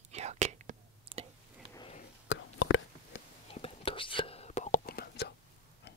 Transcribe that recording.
이야기, 네. 그런 거를 이 멘토스 먹어보면서.